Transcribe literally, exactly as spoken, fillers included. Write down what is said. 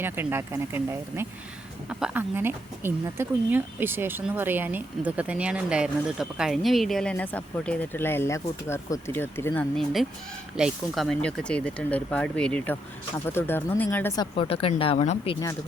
ഒക്കെ ഉണ്ടാക്കാനൊക്കെ ഉണ്ടായിരുന്നേ. അപ്പോൾ അങ്ങനെ ഇന്നത്തെ കുഞ്ഞു വിശേഷം എന്ന് പറയാൻ ഇതൊക്കെ തന്നെയാണ് ഉണ്ടായിരുന്നത് കേട്ടോ. അപ്പോൾ കഴിഞ്ഞ വീഡിയോയിൽ എന്നെ സപ്പോർട്ട് ചെയ്തിട്ടുള്ള എല്ലാ കൂട്ടുകാർക്കും ഒത്തിരി ഒത്തിരി നന്ദിയുണ്ട്. ലൈക്കും കമൻറ്റും ഒക്കെ ചെയ്തിട്ടുണ്ട് ഒരുപാട് പേര് കേട്ടോ. അപ്പോൾ തുടർന്നും നിങ്ങളുടെ സപ്പോർട്ടൊക്കെ ഉണ്ടാവണം. പിന്നെ അതുപോലെ.